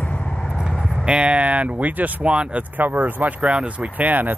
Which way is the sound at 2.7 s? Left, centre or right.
Right.